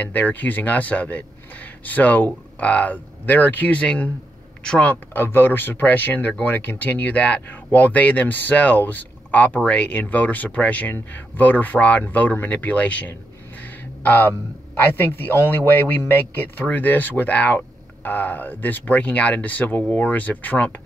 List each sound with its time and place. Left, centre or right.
0.0 s speech: left
5.1 s speech: left
13.6 s a sound: left
14.8 s speech: left